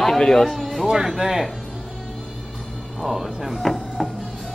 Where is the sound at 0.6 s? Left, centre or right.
Centre.